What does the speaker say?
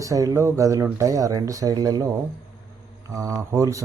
సైడ్లో గదులు ఉంటాయి. ఆ రెండు సైడ్లలో హోల్స్.